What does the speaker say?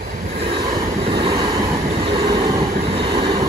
(no speech)